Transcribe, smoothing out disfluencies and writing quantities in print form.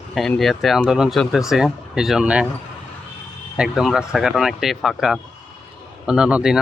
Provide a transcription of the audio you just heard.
ইন্ডিয়াতে আন্দোলন চলতেছে, এই জন্যে একদম রাস্তাঘাট অনেকটাই ফাঁকা। অন্যান্য দিন।